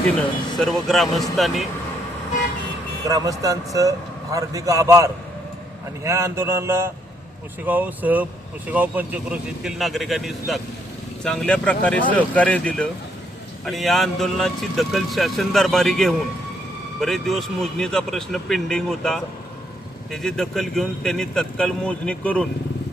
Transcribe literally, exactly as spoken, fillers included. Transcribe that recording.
वतीनं सर्व ग्रामस्थांनी ग्रामस्थांचं हार्दिक आभार आणि ह्या आंदोलनाला पुसेगावसह पुसेगाव पंचक्रोशीतील नागरिकांनी सुद्धा चांगल्या प्रकारे सहकार्य दिलं आणि या आंदोलनाची दखल शासन दरबारी घेऊन बरेच दिवस मोजणीचा प्रश्न पेंडिंग होता, त्याची दखल घेऊन त्यांनी तत्काल मोजणी करून.